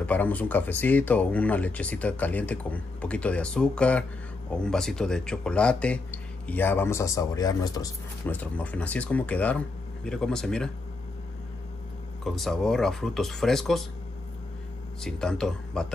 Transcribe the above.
Preparamos un cafecito o una lechecita caliente con un poquito de azúcar o un vasito de chocolate y ya vamos a saborear nuestros muffins. Así es como quedaron. Mire cómo se mira. Con sabor a frutos frescos, sin tanto batalla.